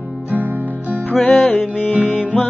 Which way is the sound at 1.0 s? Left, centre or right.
Left.